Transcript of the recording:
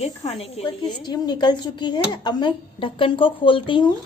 खाने के लिए। की स्टीम निकल चुकी है। अब मैं ढक्कन को खोलती हूँ।